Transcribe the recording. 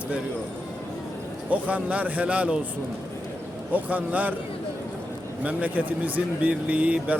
Veriyor. O kanlar helal olsun. O kanlar memleketimizin birliği,